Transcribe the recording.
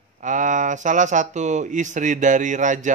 Salah satu istri dari Raja